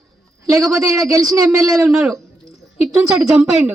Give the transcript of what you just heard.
లేకపోతే ఇక్కడ గెలిచిన ఎమ్మెల్యేలు ఉన్నారు, ఇటు నుంచి అటు జంప్ అయిండు.